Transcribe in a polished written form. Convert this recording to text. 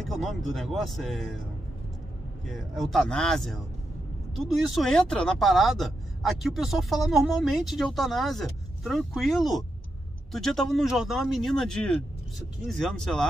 É que é o nome do negócio? É eutanásia. Tudo isso entra na parada. Aqui o pessoal fala normalmente de eutanásia. Tranquilo. Outro dia tava no jornal uma menina de 15 anos, sei lá.